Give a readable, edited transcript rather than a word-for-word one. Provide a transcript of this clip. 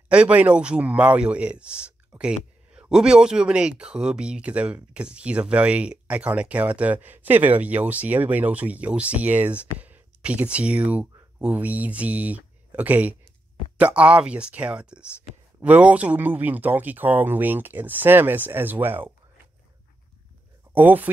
Everybody knows who Mario is, okay? We'll be also eliminating Kirby because he's a very iconic character. Same thing with Yoshi. Everybody knows who Yoshi is. Pikachu, Luigi, okay? The obvious characters. We're also removing Donkey Kong, Link, and Samus as well. All three